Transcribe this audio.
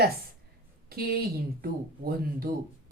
Plus K into 1.